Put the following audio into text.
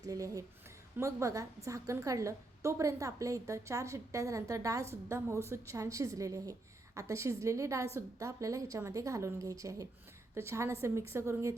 आहे. मग बघा, झाकण काढलं तोपर्यंत आपल्या इथं 4 शिट्ट्या झाल्यानंतर डाळसुद्धा मऊसूत छान शिजलेली आहे. आता शिजलेली डाळसुद्धा आपल्याला ह्याच्यामध्ये घालून घ्यायची आहे. तर छान असं मिक्स करून घेतलं.